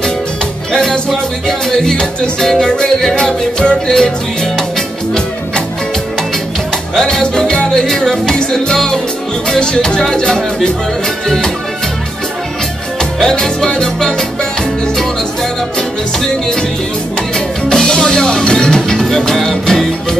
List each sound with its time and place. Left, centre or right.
0.7 s music: centre
7.0 s music: centre
13.2 s music: centre
17.6 s music: centre